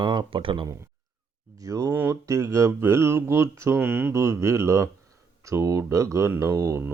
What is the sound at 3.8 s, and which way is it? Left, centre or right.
Speech, right.